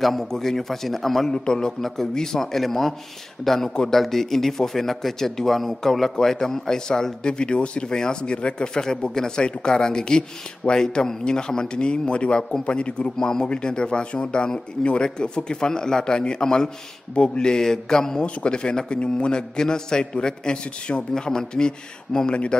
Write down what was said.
Gàmmu googee ñu fas yéene amal lu tolloog nag 800 éléments daanu ko dal di indi foofee nag ca diwaanu Kaolack, waaye itam ay salle de vidéo surveillance ngir rek fexe boo gën a saytu kaaraange gi. Waaye itam ñi nga xamante ni moo di waa compagnie du groupement mobile d'intervention daanu ñëw rek 10 fan laataa ñuy amal boobule gàmmo, su ko defee nag ñu mën a gën a saytu rek institution bi nga xamante ni moom la ñu daal.